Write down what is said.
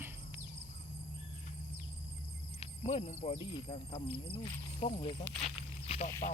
เมื่อหนึ่งพอดีทางทำไอ้นู่นฟ้องเลยครับ ปลา